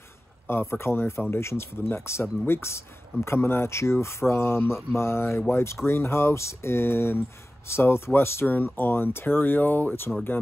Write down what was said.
For Culinary Foundations for the next 7 weeks. I'm coming at you from my wife's greenhouse in southwestern Ontario. It's an organic